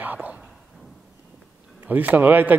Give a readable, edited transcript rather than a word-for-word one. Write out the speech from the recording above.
Az Isten a rejtek.